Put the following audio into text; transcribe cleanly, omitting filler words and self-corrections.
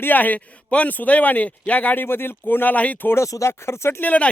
आहे, पण सुदैवाने या गाडीमधील कोणालाही थोडंसुद्धा खरचटलेलं नाही.